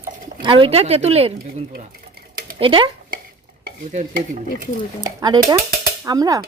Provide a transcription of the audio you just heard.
আর ওইটা তেঁতুলের। বেগুন পোড়া। এটা ওইটা তেঁতুল। আর এটা আমরা।